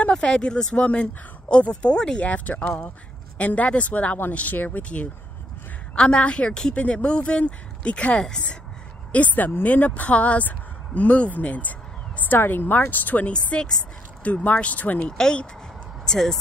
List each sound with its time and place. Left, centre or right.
0.3 s speech: centre
2.2 s speech: left
9.1 s speech: left
13.5 s speech: left
15.0 s speech: centre